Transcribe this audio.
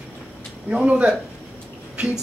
We all know that pizza.